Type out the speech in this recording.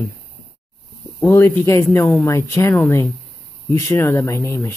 Well, if you guys know my channel name, you should know that my name is